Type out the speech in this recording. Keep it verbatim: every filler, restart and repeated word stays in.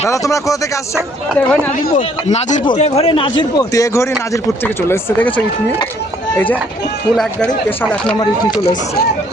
দাদা, তোমরা কোথা থেকে আসছো? নাজিরপুর। নাজিরপুর। ঘরে নাজিরপুর। তেঘরি নাজিরপুর থেকে চলে এসছে। দেখেছো ইট নিয়ে, এই যে ফুল এক গাড়ি স্পেশাল এক নম্বর ইট নিয়ে চলে এসছে।